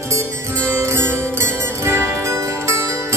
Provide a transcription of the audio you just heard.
(no speech)